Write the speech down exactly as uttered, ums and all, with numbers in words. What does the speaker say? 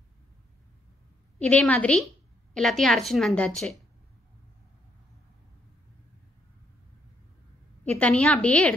இதே மாதிரி எல்லாத்தையும் அரைச்சின்னு வந்தாச்சு. இது தனியாக அப்படியே எடுத்து.